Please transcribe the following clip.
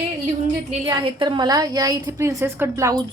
लिहून घेतलेली आहे. तर मला या इथे princess cut blouse.